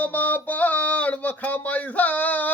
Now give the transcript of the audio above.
માં પણ વખામાઈ છે.